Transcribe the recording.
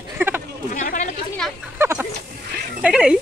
এখানেই।